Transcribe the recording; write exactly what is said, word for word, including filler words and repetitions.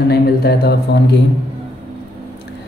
नहीं मिलता है तो आप फ़ोन की।